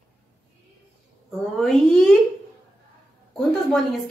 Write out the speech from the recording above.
Oi! Quantas bolinhas